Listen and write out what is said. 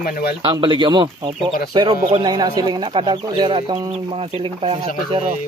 Ang baligya mo. Opo. Pero bukod na ina siling na kadago, sir, atong mga siling pa yang ato, sir, oh.